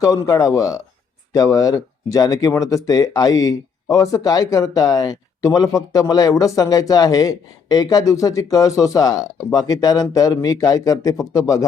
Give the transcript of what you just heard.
काढावं. त्यावर जानकी म्हणत असते, आई अहो असं काय करताय? तुम्हाला फक्त मला एवढंच सांगायचं आहे, एका दिवसाची कळ सोसा, बाकी त्यानंतर मी काय करते फक्त बघा.